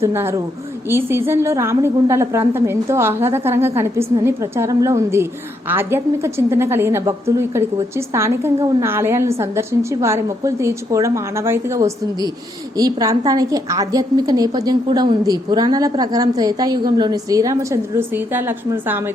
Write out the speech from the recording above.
తున్నారు. ఈ సీజన్లో రాముని గుండాల ప్రాంతం ఎంతో ఆహ్లాదకరంగా కనిపిస్తుందని ప్రచారంలో ఉంది. ఆధ్యాత్మిక చింతన కలిగిన భక్తులు ఇక్కడికి వచ్చి స్థానికంగా ఉన్న ఆలయాలను సందర్శించి వారి మొక్కులు తీర్చుకోవడం ఆనవాయితీగా వస్తుంది. ఈ ప్రాంతానికి ఆధ్యాత్మిక నేపథ్యం కూడా ఉంది. పురాణాల ప్రకారం త్రేతాయుగంలోని శ్రీరామచంద్రుడు సీతా లక్ష్మణ.